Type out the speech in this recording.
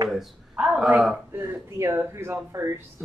Anyways. I like the who's on first.